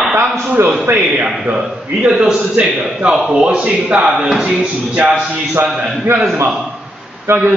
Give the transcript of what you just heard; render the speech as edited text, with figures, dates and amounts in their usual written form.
当初有背两个，一个就是这个叫活性大的金属加稀酸反应，另外一个什么？另外就是。